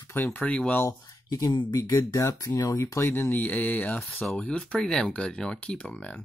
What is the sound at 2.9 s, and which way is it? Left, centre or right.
Speech, left.